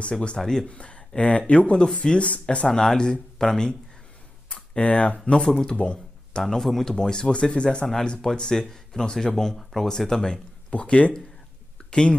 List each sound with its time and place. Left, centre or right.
0.1 s speech: left
0.4 s speech: centre
0.7 s speech: left
2.7 s speech: centre
4.5 s speech: left
5.7 s a sound: left
6.4 s speech: centre; by 7.8 s left
8.2 s speech: centre
9.8 s speech: centre
10.7 s speech: left